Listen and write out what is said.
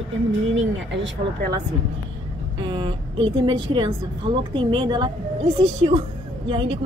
E a menininha, a gente falou pra ela assim, ele tem medo de criança. Falou que tem medo, ela insistiu. E aí ele